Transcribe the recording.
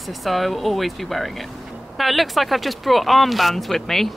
So I will always be wearing it. Now it looks like I've just brought armbands with me.